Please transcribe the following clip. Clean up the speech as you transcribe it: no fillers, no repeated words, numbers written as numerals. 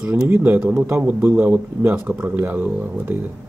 Уже не видно этого, но там вот было вот мяско проглядывало в этой.